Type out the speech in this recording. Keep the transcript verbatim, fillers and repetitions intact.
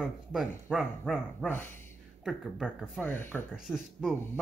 Bunny, rah, rah, rah. Bricker, bracker, firecracker, sis, boom.